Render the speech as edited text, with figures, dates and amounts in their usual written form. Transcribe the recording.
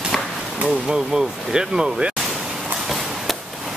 Move, move, move. Hit and move. Hit.